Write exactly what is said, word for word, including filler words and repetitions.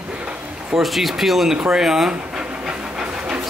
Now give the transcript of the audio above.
Forrest G's peeling the crayon.